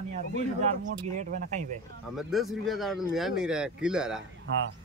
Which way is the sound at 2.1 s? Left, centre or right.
Centre.